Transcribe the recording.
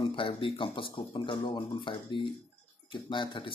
1.5D compass को open कर लो। 1.5D कितना है?